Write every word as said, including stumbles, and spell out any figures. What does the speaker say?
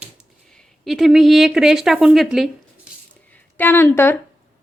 इथे मी ही एक रेष टाकून घेतली. त्यानंतर.